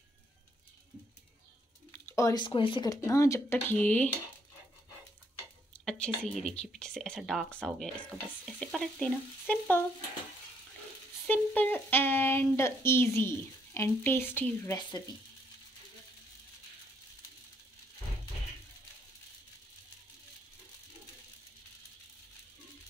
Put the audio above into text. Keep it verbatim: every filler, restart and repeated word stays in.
और इसको ऐसे करना जब तक ये अच्छे से, ये देखिए पीछे से ऐसा डार्क सा हो गया, इसको बस ऐसे पलट देना। Simple simple and easy and tasty recipe.